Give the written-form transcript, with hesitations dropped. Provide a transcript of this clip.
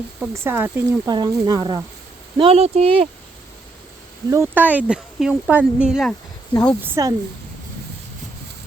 Pag sa atin yung parang nara. No, Luti! Low tide yung pond nila. Nahubsan.